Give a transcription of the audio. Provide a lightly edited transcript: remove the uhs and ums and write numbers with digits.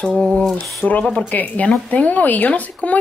Su ropa porque ya no tengo y yo no sé cómo.